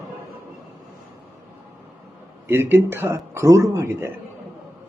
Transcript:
ಇದಕ್ಕಿಂತ ಕ್ರೂರವಾಗಿದೆ.